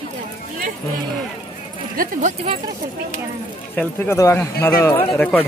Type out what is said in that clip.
ᱩᱫᱽᱜᱟᱹᱨ ᱛᱮ ᱵᱚᱦᱚᱜ ᱪᱟᱵᱟ ᱠᱟᱱᱟ, ᱥᱮᱞᱯᱷᱤ ᱠᱟᱱᱟ᱾ ᱥᱮᱞᱯᱷᱤ ᱠᱚᱫᱚ ᱵᱟᱝ, ᱚᱱᱟ ᱫᱚ ᱨᱮᱠᱚᱨᱰ᱾